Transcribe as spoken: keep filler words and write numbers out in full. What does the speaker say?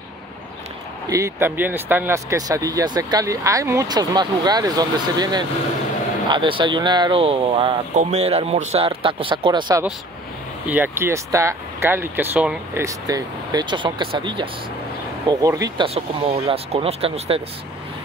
Y también están las quesadillas de Cali. Hay muchos más lugares donde se vienen a desayunar o a comer, a almorzar tacos acorazados. Y aquí está Cali, que son, este, de hecho son quesadillas o gorditas o como las conozcan ustedes.